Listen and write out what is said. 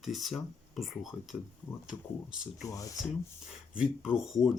Послухайте от таку ситуацію, від проходження.